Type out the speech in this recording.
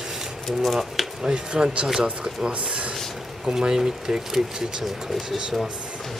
まだライフプランチャージャー使います。5枚見てクイッチ1枚回収します。